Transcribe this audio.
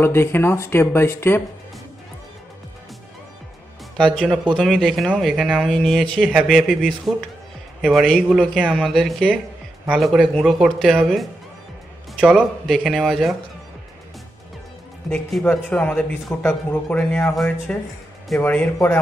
দেখে নাও step by step. তার জন্য প্রথমেই দেখে নাও, এখানে আমি নিয়েছি happy happy biscuit. এবার এইগুলোকে আমাদেরকে ভালো করে গুঁড়ো করতে হবে। চলো দেখে নেওয়া যাক। দেখতেই পাচ্ছ আমাদের বিস্কুটটা গুঁড়ো করে নেওয়া হয়েছে। এবার এরপরে।